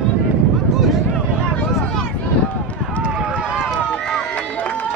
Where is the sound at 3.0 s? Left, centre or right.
Right.